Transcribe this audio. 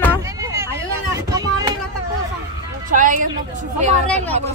Ayúdenla, ¿cómo arregla esta cosa? Mucha, ellos no sufrieron. ¿Cómo arregla?